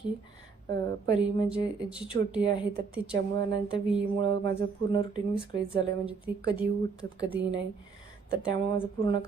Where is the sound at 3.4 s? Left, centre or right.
Centre.